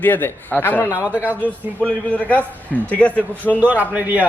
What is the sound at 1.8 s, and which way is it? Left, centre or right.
A man's voice, centre.